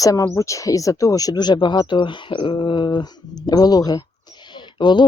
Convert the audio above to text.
Це, мабуть, із-за того, що дуже багато вологи.